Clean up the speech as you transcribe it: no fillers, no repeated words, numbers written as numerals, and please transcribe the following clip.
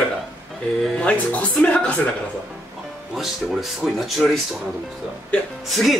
だから。あいつコスメ博士だからさ。マジで俺すごいナチュラリストかなと思ってた。いや、すげえ。